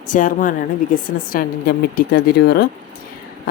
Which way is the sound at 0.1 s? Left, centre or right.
Left.